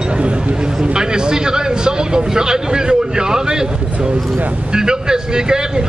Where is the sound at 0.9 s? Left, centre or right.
Centre.